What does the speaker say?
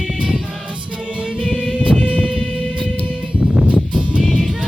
На склоні.